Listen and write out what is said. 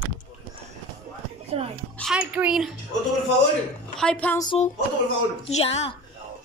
Hi, Green. Otto, por favor. Hi, Pencil. Otto, por favor. Ya.